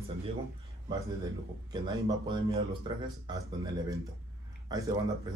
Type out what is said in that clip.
San Diego va a ser de lujo, que nadie va a poder mirar los trajes hasta en el evento. Ahí se van a presentar.